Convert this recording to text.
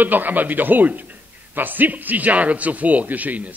Wird noch einmal wiederholt, was 70 Jahre zuvor geschehen ist.